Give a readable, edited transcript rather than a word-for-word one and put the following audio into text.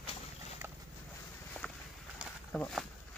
Ito po.